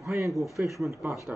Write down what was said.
Triangle Fisherman's Pasta.